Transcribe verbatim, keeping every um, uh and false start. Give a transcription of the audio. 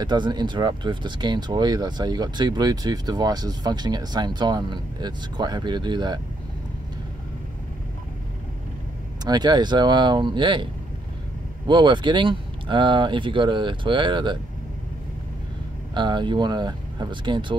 It doesn't interrupt with the scan tool either. So you've got two Bluetooth devices functioning at the same time, and it's quite happy to do that. Okay, so um, yeah, well worth getting uh, if you've got a Toyota that uh, you want to have a scan tool.